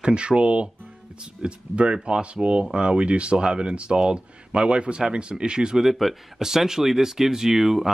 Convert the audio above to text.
Control. It's very possible we do still have it installed. My wife was having some issues with it, but essentially this gives you